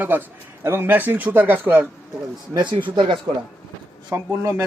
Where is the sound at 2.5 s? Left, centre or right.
Right.